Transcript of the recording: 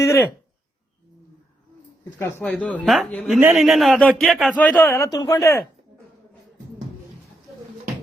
ಇದ್ರಿ. ಇದು ಕಸವ ಇದು. ಹಾ? ಇನ್ನೇನು ಇನ್ನೇನು ಅದು ಅಕ್ಕಿ ಕಸವ ಇದು ಎಲ್ಲ ತುಂಬ್ಕೊಂಡೆ.